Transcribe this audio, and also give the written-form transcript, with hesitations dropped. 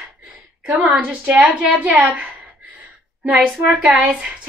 Come on, just jab, jab, jab. Nice work, guys.